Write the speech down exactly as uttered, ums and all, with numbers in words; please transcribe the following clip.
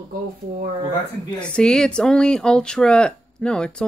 Go for... Well, that's in V I P. See, it's only ultra... No, it's only.